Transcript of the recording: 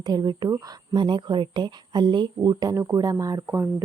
ಅಂತ ಹೇಳ್ಬಿಟ್ಟು ಮನೆಗೆ ಹೊರಟೆ. ಅಲ್ಲಿ ಊಟನೂ ಕೂಡ ಮಾಡಿಕೊಂಡು.